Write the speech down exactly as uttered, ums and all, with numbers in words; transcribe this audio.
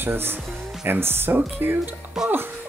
And so cute. Oh.